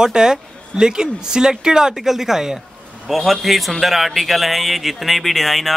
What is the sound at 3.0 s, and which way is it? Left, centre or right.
A man's voice, centre.